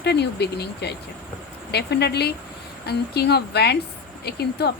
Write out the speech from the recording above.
একটা new beginning চাইছে। Definitely king of wands, এ কিন্তু।